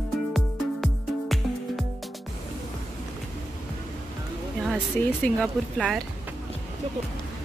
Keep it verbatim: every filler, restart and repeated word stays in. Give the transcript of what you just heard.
यहाँ से Singapore flyer.